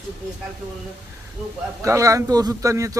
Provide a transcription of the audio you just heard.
কালকে বললো। কালকে আমি তো ওষুধটা নিয়ে।